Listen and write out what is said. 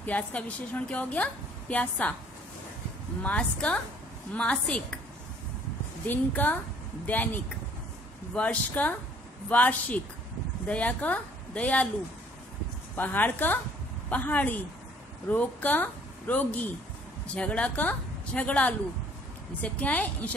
प्यास का विशेषण क्या हो गया? प्यासा। मास का मासिक, दिन का दैनिक, वर्ष का वार्षिक, दया का दयालु, पहाड़ का पहाड़ी, रोग का रोगी, झगड़ा का झगड़ालू। ये सब क्या है? इन।